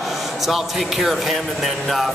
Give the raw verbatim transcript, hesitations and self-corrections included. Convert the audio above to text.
So I'll take care of him and then uh,